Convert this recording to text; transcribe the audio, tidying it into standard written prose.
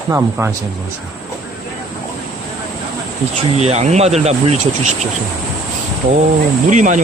나무 관세음보살. 이 주위에 악마들 다 물리쳐 주십시오. 오, 물이 많이.